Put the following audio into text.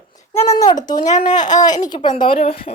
ഞാനന്ന് എടുത്തു. എനിക്കിപ്പോൾ എന്താ ഒരു